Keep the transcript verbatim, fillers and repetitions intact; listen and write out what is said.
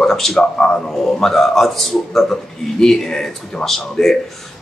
私があのまだアーティストだった時に、えー、作ってましたので。